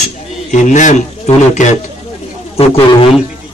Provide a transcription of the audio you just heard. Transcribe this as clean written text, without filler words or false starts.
Én nem önöket okolom.